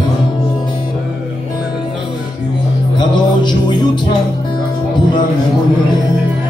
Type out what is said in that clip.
Kad dođu jutra puna nevolje.